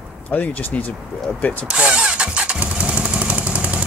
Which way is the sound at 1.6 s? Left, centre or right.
Centre.